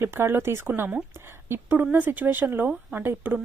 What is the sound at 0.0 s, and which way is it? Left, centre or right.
A woman's voice, right.